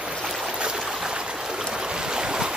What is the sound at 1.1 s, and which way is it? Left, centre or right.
Stream, right.